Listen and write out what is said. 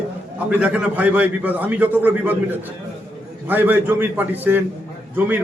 আপনি দেখেন না ভাই ভাই বিবাদ, আমি যতগুলো বিবাদ মেটাচ্ছি, ভাই ভাই জমির পার্টিশন, জমির।